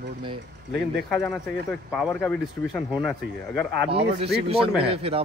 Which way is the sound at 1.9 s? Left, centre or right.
Centre.